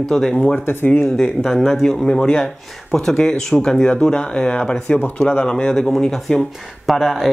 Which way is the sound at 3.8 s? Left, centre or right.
Left.